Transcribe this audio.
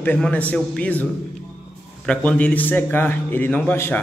Permanecer o piso para quando ele secar, ele não baixar.